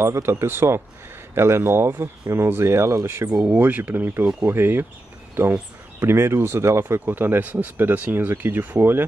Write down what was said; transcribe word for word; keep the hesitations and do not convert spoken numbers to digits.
Tá, pessoal? Ela é nova, eu não usei ela, ela chegou hoje pra mim pelo correio. Então, o primeiro uso dela foi cortando esses pedacinhos aqui de folha.